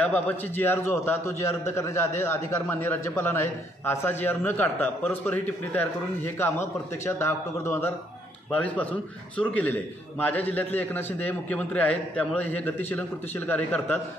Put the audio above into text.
याबाबतची GR जो होता तो GR रद्द करण्याचा अधिकार माननीय राज्यपालांना आहे. असा GR न काढता परस्पर ही टिप्पणी तयार करून हे कामं प्रत्यक्षात 10 ऑक्टोबर 2022पासून सुरू केलेले आहे. माझ्या जिल्ह्यातले एकनाथ शिंदे हे मुख्यमंत्री आहेत, त्यामुळे हे गतिशील आणि कृतिशील कार्य करतात.